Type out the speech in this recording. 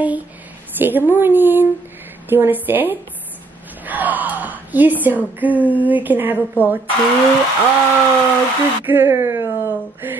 Say good morning. Do you want to sit? You're so good. Can I have a paw too? Oh, good girl.